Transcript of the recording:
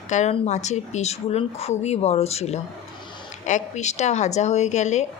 কারণ মাছের পিসগুলো খুবই বড় ছিল। এক পিসটা ভাজা হয়ে গেলে।